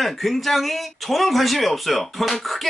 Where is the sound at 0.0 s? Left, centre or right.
Centre.